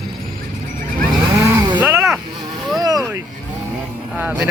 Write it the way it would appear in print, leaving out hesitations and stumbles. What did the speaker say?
La la la. Oy. Ah,